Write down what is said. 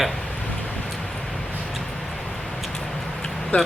แซ่บ